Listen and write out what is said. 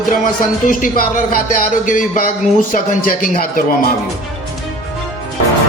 વડોદરામાં સંતુષ્ટિ પાર્લર ખાતે આરોગ્ય વિભાગનું સઘન ચેકિંગ હાથ ધરવામાં આવ્યું.